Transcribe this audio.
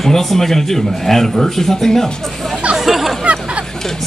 What else am I going to do? I'm going to add a verse or something? No.